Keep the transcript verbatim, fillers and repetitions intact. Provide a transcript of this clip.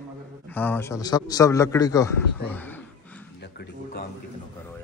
हाँ माशाल्लाह, सब सब लकड़ी का। लकड़ी को काम कितना करो।